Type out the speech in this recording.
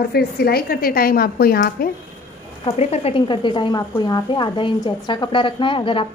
और फिर सिलाई करते टाइम आपको यहाँ पे कपड़े पर कटिंग करते टाइम आपको यहाँ पे आधा इंच एक्स्ट्रा कपड़ा रखना है। अगर आप